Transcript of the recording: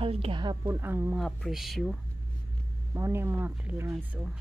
Mahal gihapon ang mga presyo. Mao ni ang mga clearance oh.